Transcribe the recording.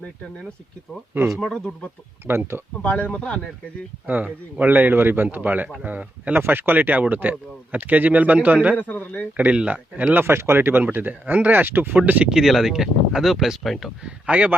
15 ton ಏನೋ ಸಿಕ್ಕಿತ್ತು. ಖರ್ಚು ಮಾಡ್ರೆ ದುಡ್ಡು ಬಂತು. ಬಂತು. ಬಾಳೆ ಮಾತ್ರ 12 ಕೆಜಿ, 10 ಕೆಜಿ. ಒಳ್ಳೆ ಇಳುವರಿ ಬಂತು ಬಾಳೆ. ಎಲ್ಲ ಫಸ್ಟ್ ಕ್ವಾಲಿಟಿ ಆಗ್ಬಿಡುತ್ತೆ. 10 ಕೆಜಿ ಮೇಲೆ ಬಂತು ಅಂದರೆ. ಸರ್ ಅದರಲ್ಲಿ. ಕಡಿಲ್ಲ, ಎಲ್ಲ ಫಸ್ಟ್ ಕ್ವಾಲಿಟಿ ಬಂದ್ಬಿಟ್ಟಿದೆ. ಅಂದರೆ ಅಷ್ಟು ಫುಡ್ ಸಿಕ್ಕಿದೆಯಲ್ಲ ಅದಕ್ಕೆ, ಅದು ಪ್ಲಸ್ ಪಾಯಿಂಟು. ಹಾಗೆ.